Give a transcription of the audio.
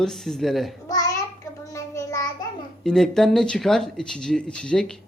Sizlere. Bu ayakkabı mesela değil mi? İnekten ne çıkar? İçecek.